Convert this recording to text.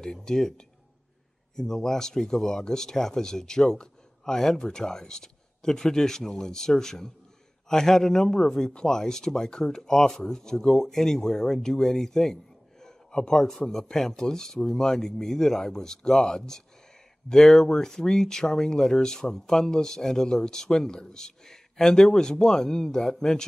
It did. In the last week of August, half as a joke, I advertised the traditional insertion. I had a number of replies to my curt offer to go anywhere and do anything. Apart from the pamphlets reminding me that I was God's, there were three charming letters from funless and alert swindlers, and there was one that mentioned